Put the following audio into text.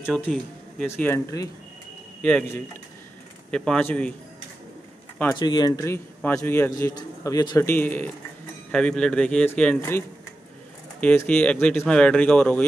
चौथी, ये इसकी एंट्री, ये एग्जिट, ये पांचवी की एंट्री, पांचवी की एग्जिट। अब ये छठी हैवी प्लेट देखिए, इसकी एंट्री, ये इसकी एग्जिट, इसमें बैटरी कवर हो गई।